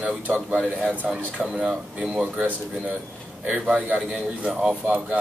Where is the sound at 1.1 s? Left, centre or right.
Centre.